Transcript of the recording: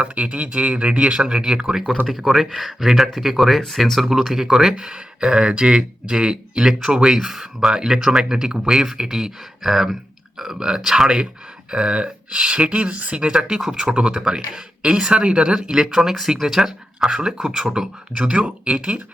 এটি যে radiation radiate করে, কোথা থেকে করে? রেডার থেকে করে, সেন্সরগুলো থেকে করে, যে যে ইলেকট্রোওয়েভ বা ইলেকট্রোম্যাগনেটিক ওয়েভ এটি ছাড়ে, সেটির সিগনেচারটি খুব ছোট হতে পারে। এইসা রেডারের ইলেকট্রনিক সিগনেচার আসলে খুব ছোট, যদিও এটির